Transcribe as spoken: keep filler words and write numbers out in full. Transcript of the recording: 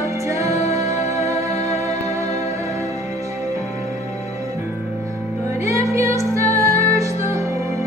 Touch. But if you search the whole